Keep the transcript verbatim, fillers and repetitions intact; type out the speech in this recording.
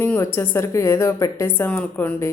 వచ్చేసరికి ఏదో పెట్టేసామనుకోండి.